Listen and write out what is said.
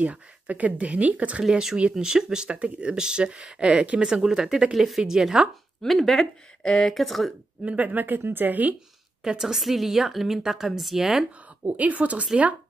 فكدهني كتخليها شوية تنشف باش تعطي، باش كما تنقولوا تعطي داك l'effet ديالها. من بعد ما كتنتهي كتغسلي ليا المنطقة مزيان، و une fois تغسليها.